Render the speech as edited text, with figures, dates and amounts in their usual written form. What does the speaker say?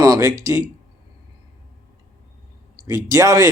వ్యక్తి, విద్యావేత్త.